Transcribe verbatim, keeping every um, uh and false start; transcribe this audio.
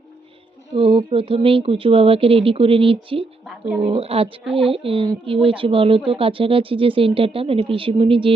তো প্রথমেই কুচু বাবাকে রেডি করে নিচ্ছি। তো আজকে কী হয়েছে বলো তো, কাছাকাছি যে সেন্টারটা, মানে পিসিমণি যে।